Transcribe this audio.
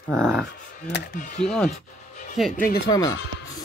He won't. Here, drink this formula.